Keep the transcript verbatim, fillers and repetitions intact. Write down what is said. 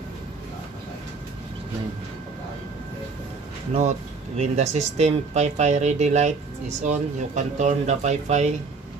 Note, when the system Pi-Fi ready light is on, you can turn the Pi-Fi.